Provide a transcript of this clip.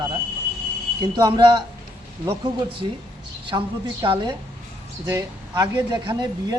তারা। কিন্তু আমরা লক্ষ্য করছি সাম্প্রতিককালে যে আগে যেখানে বিয়ে